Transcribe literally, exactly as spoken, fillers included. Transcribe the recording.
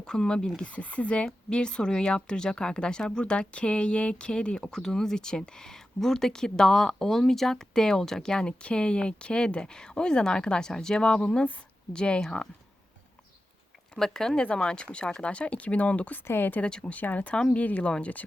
Okunma bilgisi size bir soruyu yaptıracak arkadaşlar. Burada K Y K diye okuduğunuz için buradaki D olmayacak, D olacak. Yani K Y K D. O yüzden arkadaşlar cevabımız Ceyhan. Bakın ne zaman çıkmış arkadaşlar? iki bin on dokuz T Y T'de çıkmış. Yani tam bir yıl önce çıkmış.